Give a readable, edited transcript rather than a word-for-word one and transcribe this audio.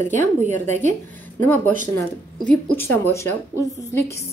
Bu yerdagi nima boshlanadi? VIP 3dan boshlab uzluksiz.